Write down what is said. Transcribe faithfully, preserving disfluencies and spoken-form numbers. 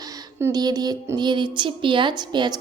দিয়ে দিয়ে দিয়ে দিচ্ছি পেঁয়াজ। পেঁয়াজ।